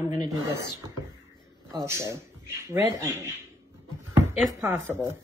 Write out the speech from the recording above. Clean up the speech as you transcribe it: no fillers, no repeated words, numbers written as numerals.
I'm gonna do this also. Red onion, if possible.